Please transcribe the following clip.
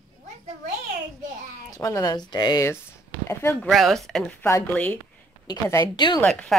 What's the weird there? It's one of those days. I feel gross and fugly because I do look fugly.